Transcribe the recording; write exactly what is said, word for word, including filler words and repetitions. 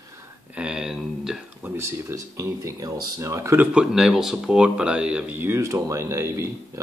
And let me see if there's anything else. Now, I could have put naval support, but I have used all my navy.